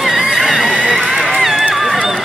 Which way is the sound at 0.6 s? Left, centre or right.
Right.